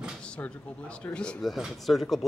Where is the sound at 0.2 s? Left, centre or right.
Centre.